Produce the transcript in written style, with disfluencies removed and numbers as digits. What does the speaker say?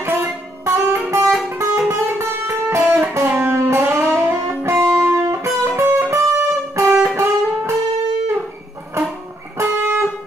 (no speech)